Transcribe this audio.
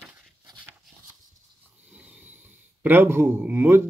प्रभु।